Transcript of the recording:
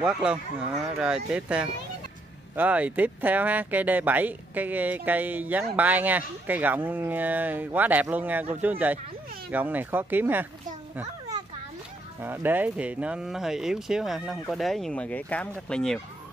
Quất luôn. Đó, rồi tiếp theo. Rồi tiếp theo ha, cây D7, cây dáng bay nha, cây rộng quá đẹp luôn nha cô chú anh chị. Rộng này khó kiếm ha. Đế thì nó hơi yếu xíu ha, nó không có đế nhưng mà rễ cám rất là nhiều.